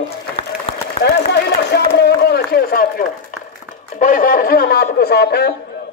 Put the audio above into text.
ऐसा ही लक्ष्य आप लोगों का होना चाहिए साथियों। भाई साहब जी हम आपके साथ हैं।